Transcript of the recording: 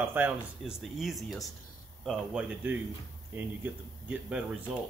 I found is the easiest way to do, and you get better results.